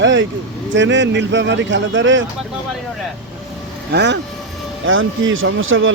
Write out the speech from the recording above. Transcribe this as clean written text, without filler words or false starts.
এই চেনেন নীলফামারী খালেদারে? হ্যাঁ, এখন কি সমস্যা বল?